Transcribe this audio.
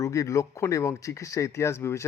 রোগীর লক্ষণ এবং চিকিৎসা ইতিহাস বিবেচনা।